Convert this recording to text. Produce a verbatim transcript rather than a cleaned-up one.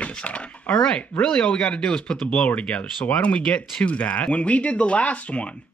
This out. All right, really all we gotta do is put the blower together. So why don't we get to that? When we did the last one,